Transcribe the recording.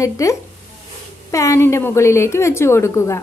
എന്നിട്ട് പാനിന്റെ മുകളിലേക്ക് വെച്ച് കൊടുക്കുക.